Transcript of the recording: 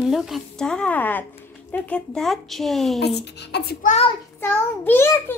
Look at that. Look at that, Jay. It's so beautiful.